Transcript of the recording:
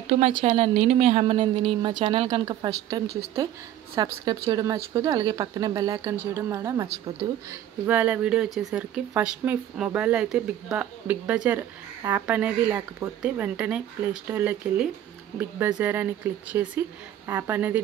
To my channel. నేను మీ హేమనందిని. మా channel కనుక ఫస్ట్ టైం చూస్తే సబ్స్క్రైబ్ చేయడం మర్చిపోద్దు, అలాగే పక్కనే బెల్ ఐకాన్ చేయడం కూడా మర్చిపోద్దు. ఇవాళ వీడియో వచ్చేసరికి ఫస్ట్ మీ మొబైల్లో అయితే బిగ్ బజార్ యాప్ అనేది లేకపోతే వెంటనే ప్లే స్టోర్లోకి వెళ్ళి బిగ్ బజార్ అని క్లిక్ చేసి యాప్ అనేది